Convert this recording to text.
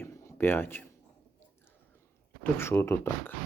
5. Так що то так.